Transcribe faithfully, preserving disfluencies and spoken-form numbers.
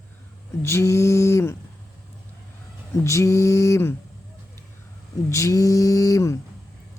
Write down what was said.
Gym, gym, gym.